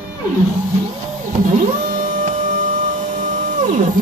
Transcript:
(no speech)